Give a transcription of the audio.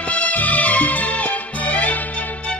(no speech)